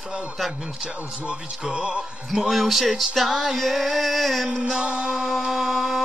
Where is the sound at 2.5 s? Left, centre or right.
Centre.